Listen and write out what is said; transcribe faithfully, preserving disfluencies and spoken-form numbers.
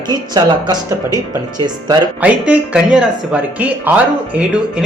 చాలా కష్టపడి పనిచేస్తారు. అయితే కన్యరాశి వారికి ఆరు, ఏడు.